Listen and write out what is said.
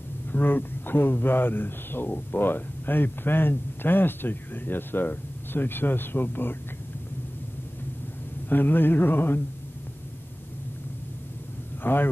Wrote Quo Vadis. Oh, boy. A fantastically Yes, sir. successful book. And later on, I